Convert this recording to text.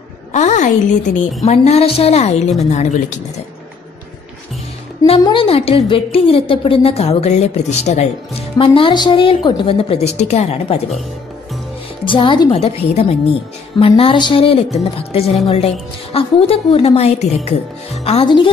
ആ ആയില്യത്തിനെ മണ്ണാറശാല ആയില്യമെന്നാണ് വിളിക്കുന്നത്. നമ്മുടെ നാട്ടിൽ വെട്ടി നിരത്തപ്പെടുന്ന കാവുകളിലെ പ്രതിഷ്ഠകൾ മണ്ണാറശാലയിൽ കൊണ്ടുവന്ന് പ്രതിഷ്ഠിക്കാറാണ് പതിവ്. ജാതി മതഭേദമന്യേ മണ്ണാറശാലയിലെത്തുന്ന ഭക്തജനങ്ങളുടെ അഭൂതപൂർണമായ തിരക്ക് ആധുനിക